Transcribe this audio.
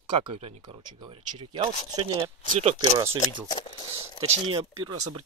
Какают они, короче говоря, червяки. А вот сегодня я цветок первый раз увидел. Точнее, первый раз обратил.